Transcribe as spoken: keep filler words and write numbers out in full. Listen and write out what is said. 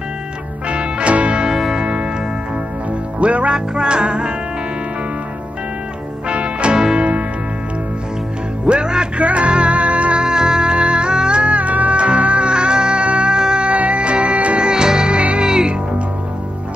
Where I cry, where I cry.